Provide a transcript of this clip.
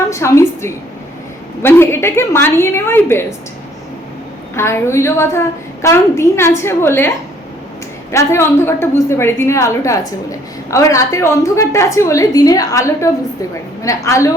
স্বামী স্ত্রী, মানে এটাকে মানিয়ে নেওয়াই বেস্ট। আর রইল কথা, কারণ দিন আছে বলে রাতের অন্ধকারটা বুঝতে পারি, দিনের আলোটা আছে বলে। আবার রাতের অন্ধকারটা আছে বলে দিনের আলোটা বুঝতে পারি, মানে আলো।